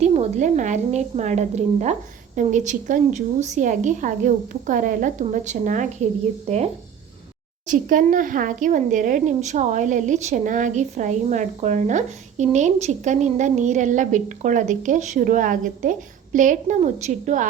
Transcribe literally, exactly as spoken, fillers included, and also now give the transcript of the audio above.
ಮೊದಲೇ ಮ್ಯಾರಿನೇಟ್ ಮಾಡೋದ್ರಿಂದ ನಮಗೆ ಚಿಕನ್ ಜ್ಯೂಸಿಯಾಗಿ ಹಾಗೆ ಉಪ್ಪು ಖಾರ ಎಲ್ಲ ತುಂಬ ಚೆನ್ನಾಗಿ ಹಿಡಿಯುತ್ತೆ. ಚಿಕನ್ನ ಹಾಕಿ ಒಂದೆರಡು ನಿಮಿಷ ಆಯಿಲಲ್ಲಿ ಚೆನ್ನಾಗಿ ಫ್ರೈ ಮಾಡ್ಕೊಳ್ಳೋಣ. ಇನ್ನೇನು ಚಿಕನಿಂದ ನೀರೆಲ್ಲ ಬಿಟ್ಕೊಳ್ಳೋದಕ್ಕೆ ಶುರು ಆಗುತ್ತೆ. ಪ್ಲೇಟ್ನ ಮುಚ್ಚಿಟ್ಟು.